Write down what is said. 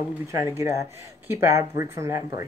We be trying to keep our brick from not breaking.